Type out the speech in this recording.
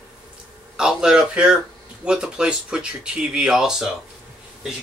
Outlet up here with a place to put your TV also. As you